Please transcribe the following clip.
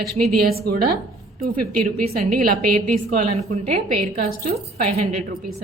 లక్ష్మీ దియాస్ కూడా 250 రూపీస్ అండి. ఇలా పేర్ తీసుకోవాలనుకుంటే పేర్ కాస్ట్ 500 రూపీస్.